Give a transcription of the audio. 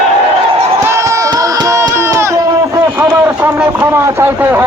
সবার সামনে ক্ষমা চাইতে হবে।